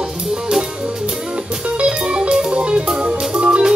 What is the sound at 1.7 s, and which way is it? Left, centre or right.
Music, right.